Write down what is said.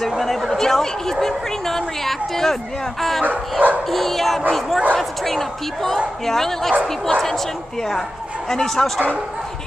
Have you been able to tell? He's been pretty non-reactive. Good, yeah. He's more concentrating on people. He really likes people attention. Yeah. And he's house trained?